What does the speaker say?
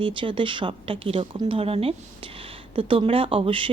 দিয়েছে ওদের শপটা কীরকম ধরনের। তো তোমরা অবশ্যই।